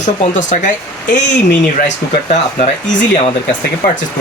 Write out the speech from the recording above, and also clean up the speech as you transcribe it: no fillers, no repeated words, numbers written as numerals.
50 টাকায় এই mini rice কুকারটা আপনারা ইজিলি আমাদের কাছ থেকে পারচেস।